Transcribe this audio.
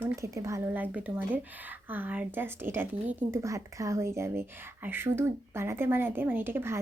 খেতে ভালো লাগবে তোমাদের। আর জাস্ট এটা দিয়েই কিন্তু ভাত খাওয়া হয়ে যাবে। আর শুধু বানাতে বানাতে মানে এটাকে।